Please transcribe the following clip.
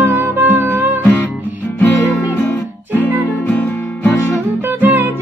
আবার। এলোমেলো চেনা রোদে বসন্ত যায়।